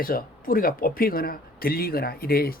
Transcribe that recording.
뿌리가 뽑히거나 들리거나 이래.